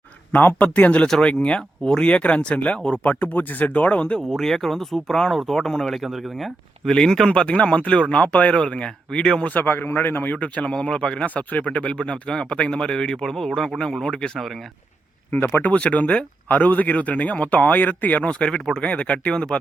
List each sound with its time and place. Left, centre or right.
0.3 s speech: left
1.2 s speech: left
3.0 s speech: left
4.3 s speech: centre
6.0 s speech: centre
6.9 s speech: centre
9.4 s speech: left
10.3 s speech: left
15.6 s speech: left